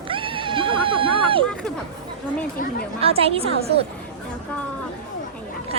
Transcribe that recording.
น่ารักแบบน่ารักมากคือแบบแล้วเมนจีฮุนเยอะมาก เอาใจพี่สาวสุด แล้วก็ใครอะ